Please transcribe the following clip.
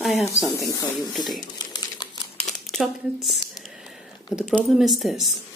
I have something for you today. Chocolates. But the problem is this.